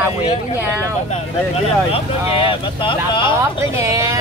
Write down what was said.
Quyện với nhau. Đây là chị ơi. Là tốt đó nha.